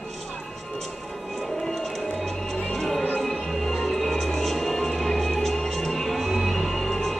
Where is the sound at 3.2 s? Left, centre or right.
Centre.